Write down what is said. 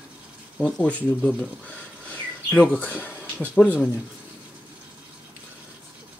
Он очень удобен, легок в использовании.